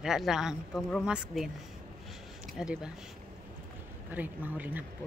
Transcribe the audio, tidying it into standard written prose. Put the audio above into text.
Wala lang, pang mask din. Ah, diba? Para hindi mahuli ng